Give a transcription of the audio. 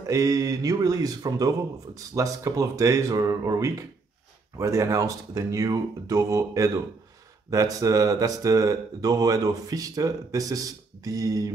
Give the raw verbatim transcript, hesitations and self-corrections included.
A new release from Dovo, it's last couple of days or, or week, where they announced the new Dovo Edo. That's uh, that's the Dovo Edo Fichte. This is the